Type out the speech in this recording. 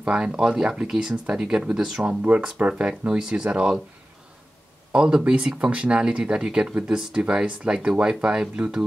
Fine. All the applications that you get with this ROM works perfect, no issues at all. All the basic functionality that you get with this device, like the Wi-Fi, Bluetooth,